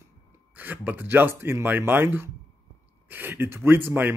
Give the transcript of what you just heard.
But just in my mind, it reads my